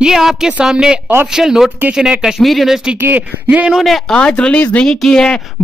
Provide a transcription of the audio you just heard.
ये आपके सामने ऑफिशियल नोटिफिकेशन है कश्मीर यूनिवर्सिटी की। ये इन्होंने आज रिलीज नहीं की है।